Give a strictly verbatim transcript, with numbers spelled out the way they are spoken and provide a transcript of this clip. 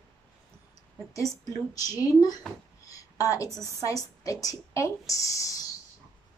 With this blue jean, uh, it's a size thirty-eight.